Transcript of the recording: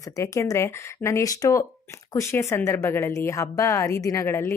ಯಾಕೆಂದರೆ ನಾನು ಎಷ್ಟೋ ಖುಷಿಯ ಸಂದರ್ಭಗಳಲ್ಲಿ, ಹಬ್ಬ ಹರಿದಿನಗಳಲ್ಲಿ.